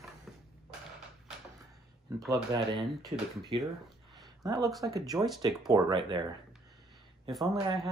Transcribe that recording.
And plug that in to the computer. That looks like a joystick port right there. If only I had.